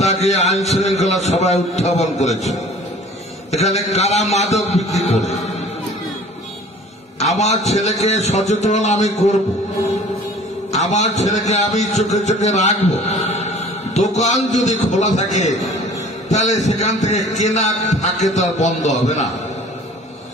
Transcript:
তাকে আইন শৃঙ্খলা সবাই উত্থাপন করেছে। এখানে কারা মাদক বিক্রি করে, আমার ছেলেকে সচেতন আমি করব, আমার ছেলেকে আমি চোখে চোখে রাখবো। দোকান যদি খোলা থাকে তাহলে সেখান থেকে কেনা ফাঁকে তার বন্ধ হবে না।